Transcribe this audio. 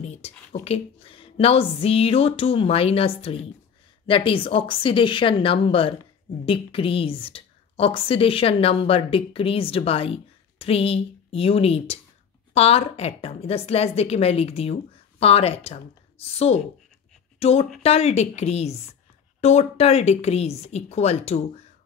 Okay, now 0 to -3, that is oxidation number decreased. Oxidation number decreased by 3 unit per atom. इधर slash देके मैं लिख दी हूँ per atom. So total decrease equal to